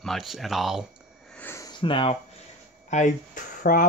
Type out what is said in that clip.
Much at all. Now, I probably